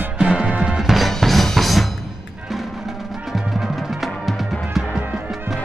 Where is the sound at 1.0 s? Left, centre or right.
Centre.